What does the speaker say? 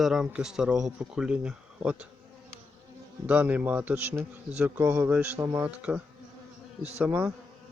Рамки старого покоління. От даний маточник, з якого вийшла матка, і сама.